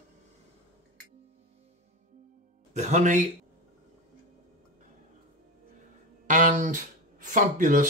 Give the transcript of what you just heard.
The honey and fabulous.